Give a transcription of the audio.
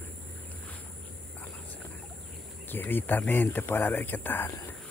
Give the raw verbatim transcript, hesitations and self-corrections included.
Quietamente para ver qué tal.